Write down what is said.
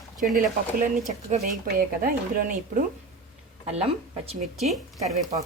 చూడండి, ఇలా పప్పులన్నీ చక్కగా వేగిపోయాయి కదా. ఇందులోనే ఇప్పుడు అల్లం, పచ్చిమిర్చి, కరివేపాకు.